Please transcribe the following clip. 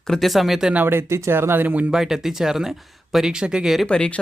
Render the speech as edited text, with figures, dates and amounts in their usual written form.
കൃത്യസമയത്ത് തന്നെ അവിടെ എത്തിച്ചേർന്ന്, അതിന് മുൻപായിട്ട് എത്തിച്ചേർന്ന് പരീക്ഷയ്ക്ക് കയറി പരീക്ഷ.